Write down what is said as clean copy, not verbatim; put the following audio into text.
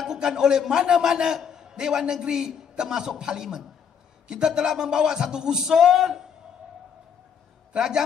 Dilakukan oleh mana-mana Dewan Negeri termasuk Parlimen. Kita telah membawa satu usul kerajaan.